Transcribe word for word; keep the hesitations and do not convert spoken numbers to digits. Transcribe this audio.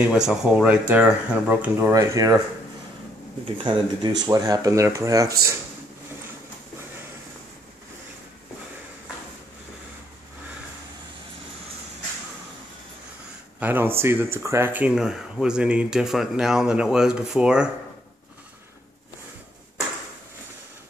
With a hole right there and a broken door right here. You can kind of deduce what happened there, perhaps. I don't see that the cracking was any different now than it was before.